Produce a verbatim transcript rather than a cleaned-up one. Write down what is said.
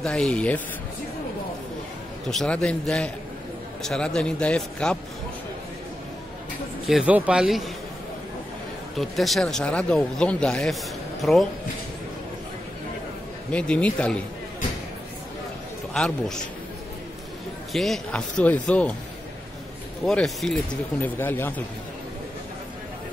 έι εφ, το σαράντα ενενήντα F Cup και εδώ πάλι το σαράντα ογδόντα F Pro Made in Italy, το Arbos. Και αυτό εδώ, ωρε φίλε, τι έχουν βγάλει άνθρωποι.